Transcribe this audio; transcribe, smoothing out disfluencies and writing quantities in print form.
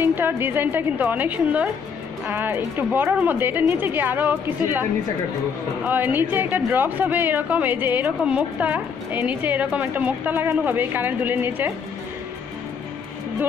ডিজাইনটা কিন্তু অনেক সুন্দর, আর একটু বড়র মধ্যে। এটা নিচে কি আরো কিছু নিচে একটা ড্রপস হবে এরকম, এই যে এরকম মুক্তা, এই নিচে এরকম একটা মুক্তা লাগানো হবে এই কানের দুলের নিচে।